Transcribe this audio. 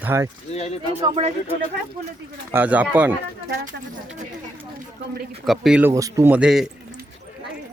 हाय. आज आपण कपिल वस्तूमध्ये.